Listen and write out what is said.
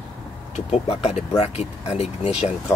To put back at the bracket and the ignition coil.